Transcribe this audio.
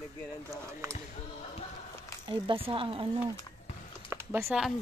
Ay, basa ang ano. Basa ang